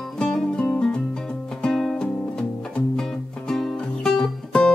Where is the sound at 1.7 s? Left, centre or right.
Centre.